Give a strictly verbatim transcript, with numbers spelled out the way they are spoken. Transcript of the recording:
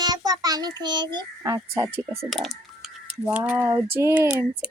পানি খেয়েছি। আচ্ছা, ঠিক আছে, দাও। Wow, James.